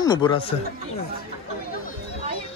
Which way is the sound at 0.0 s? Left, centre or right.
Centre.